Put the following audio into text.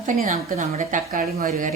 അപ്പം ഇനി നമുക്ക് നമ്മുടെ തക്കാളി മോരുകറി.